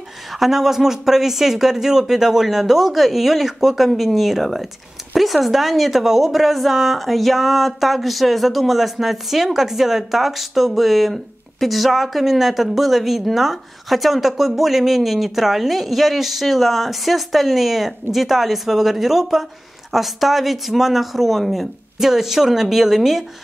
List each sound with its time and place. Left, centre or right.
0.3 s a woman's voice: centre